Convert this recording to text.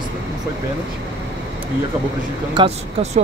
Não foi pênalti e acabou prejudicando. Cássio.